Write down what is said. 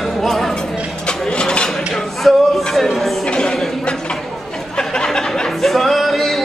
One so sincere, sunny.